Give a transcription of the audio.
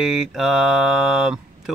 2